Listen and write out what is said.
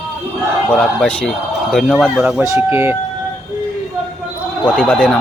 বরাকবাসী, ধন্যবাদ বরাকবাসীকে প্রতিবাদে।